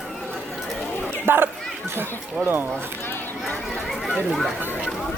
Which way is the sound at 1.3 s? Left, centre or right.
Right.